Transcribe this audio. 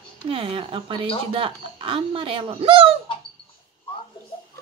É, a parede da amarela. Não!